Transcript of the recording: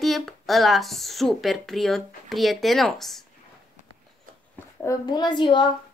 Tip ăla super prietenos. Bună ziua!